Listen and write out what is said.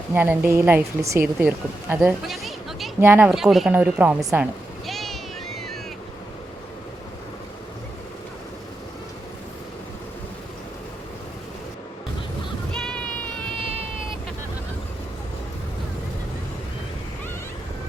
ഞാൻ എന്റെ ഈ ലൈഫിൽ ചെയ്ത് തീർക്കും. അത് ഞാൻ അവർക്ക് കൊടുക്കുന്ന ഒരു പ്രോമിസാണ്.